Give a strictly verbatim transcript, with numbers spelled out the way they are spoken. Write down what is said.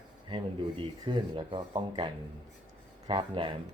ให้มันดูดีขึ้นแล้วก็ป้องกัน คราบน้ำ